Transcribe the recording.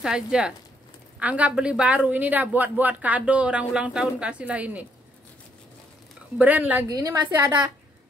Saja. Anggap beli baru. Ini dah buat-buat kado orang ulang tahun, kasihlah ini. Brand lagi. Ini masih ada.